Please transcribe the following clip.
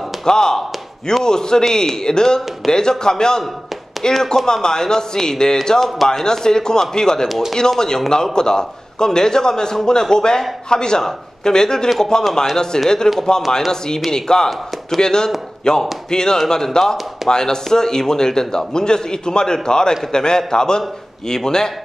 가 U3는 내적하면 1, 마이너스 2 내적 마이너스 1, b가 되고 이놈은 0 나올 거다. 그럼 내적하면 상분의 곱의 합이잖아. 그럼 얘들들이 곱하면 마이너스 1, 얘들이 곱하면 마이너스 2b니까 두 개는 0, b는 얼마 된다? 마이너스 2분의 1 된다. 문제에서 이 두 마리를 더하라 했기 때문에 답은 2분의